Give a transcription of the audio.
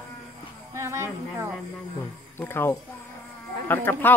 มา มา กินข้าว กินข้าว ผัดกะเพรา